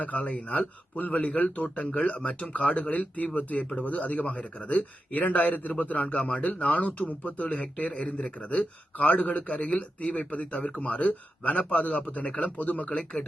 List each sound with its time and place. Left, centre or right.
0.0 s a man's voice: left
7.4 s a man's voice: left